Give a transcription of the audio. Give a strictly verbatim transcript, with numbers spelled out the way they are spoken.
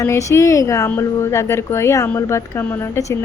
అనేసి ఇక అమ్ములు దగ్గరికి పోయి అమ్ములు బతుకమ్మను అంటే చిన్న.